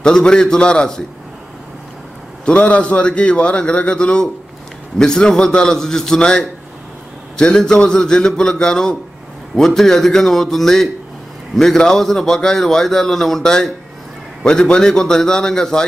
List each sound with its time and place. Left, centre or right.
0.0 s a man's voice: centre
2.4 s a man's voice: left; by 15.8 s centre